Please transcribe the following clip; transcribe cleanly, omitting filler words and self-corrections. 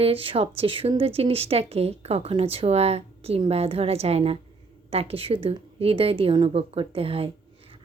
সবচেয়ে সুন্দর জিনিসটাকে কখনো ছোঁয়া কিংবা ধরা যায় না, তাকে শুধু হৃদয় দিয়ে অনুভব করতে হয়।